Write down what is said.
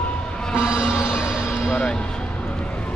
Варанич.